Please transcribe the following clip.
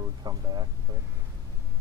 Would come back, but.